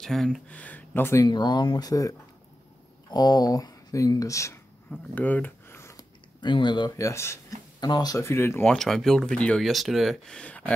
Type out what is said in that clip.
10. Nothing wrong with it. All things are good. Anyway though, yes. And also, if you didn't watch my build video yesterday, I